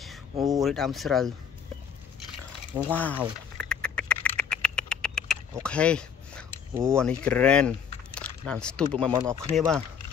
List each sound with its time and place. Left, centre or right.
0.6 s speech: centre
2.7 s speech: centre
3.5 s duck: centre
5.6 s a sound: centre
7.0 s speech: centre
9.1 s speech: centre